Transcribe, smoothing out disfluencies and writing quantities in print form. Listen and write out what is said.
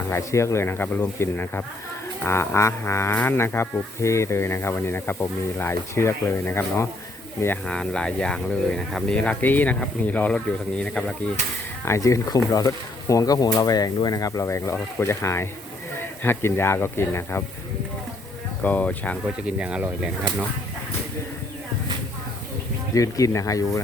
หลายเชือกเลยนะครับมาร่วมกินนะครับ อาหารนะครับบุฟเฟ่ต์เลยนะครับ วันนี้นะครับผมมีหลายเชือกเลยนะครับเนาะมีอาหารหลายอย่างเลยนะครับนี่ลักกี้นะครับมีล้อรถอยู่ทางนี้นะครับลักกี้ ยืนคุมล้อรถห่วงก็ห่วงระแวงด้วยนะครับระแวงล้อรถกลัวจะหาย ถ้ากินยาก็กินนะครับ ก็ช้างก็จะกินอย่างอร่อยเลยนะครับเนาะ ยืนกินนะฮะอยู่